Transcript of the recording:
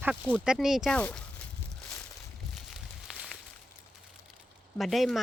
ผักกูดตัดนี่เจ้า บ่ได้มา